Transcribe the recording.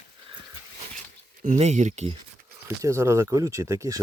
Не гіркі. Хоча зараз колючі такі, що.